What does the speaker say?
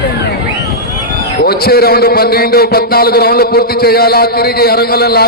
వచ్చే రౌండ్ 12, 14 రౌండ్లు పూర్తి చేయాలా? తిరిగి అరంగలం.